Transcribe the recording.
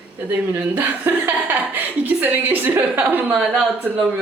Ya da Eminönü'nden. 2 sene geçti ve ben bunu hala hatırlamıyorum.